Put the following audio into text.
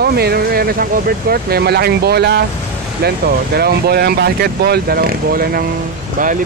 Meron siyang covered court, may malaking bola. Ilan to? Dalawang bola ng basketball, dalawang bola ng volleyball.